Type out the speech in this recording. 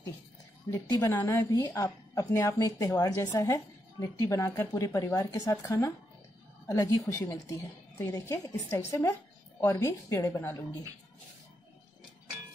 लिट्टी बनाना भी आप अपने आप में एक त्यौहार जैसा है। लिट्टी बनाकर पूरे परिवार के साथ खाना अलग ही खुशी मिलती है। तो ये देखिए, इस टाइप से मैं और भी पेड़े बना लूँगी।